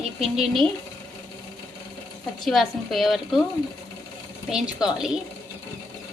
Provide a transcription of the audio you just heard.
ఈ పిండిని పచ్చి వాసన పోయే వరకు వేయించుకోవాలి.